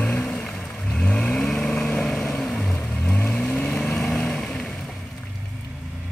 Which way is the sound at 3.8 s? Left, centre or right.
Centre.